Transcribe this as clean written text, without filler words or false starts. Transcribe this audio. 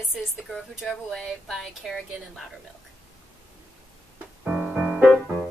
This is The Girl Who Drove Away by Kerrigan and Loudermilk.